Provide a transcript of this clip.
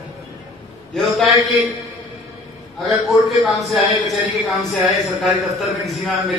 ये होता है कि अगर कोर्ट के काम से आए, कचहरी के काम से आए, सरकारी दफ्तर में किसी में।